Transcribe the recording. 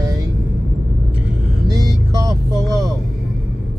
Nikoforo.